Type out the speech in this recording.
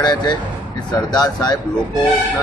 છે કે સરદાર સાહેબ લોકોના.